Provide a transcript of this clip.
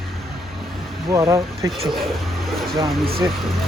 Bu ara pek çok Camisi.